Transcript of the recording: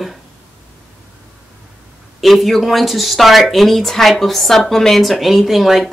If you're going to start any type of supplements or anything like